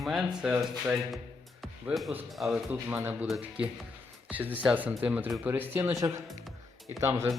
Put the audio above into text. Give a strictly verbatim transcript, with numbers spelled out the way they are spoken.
Момент — це ось цей випуск, але тут в мене буде такі шістдесят сантиметрів перестіночок, і там вже.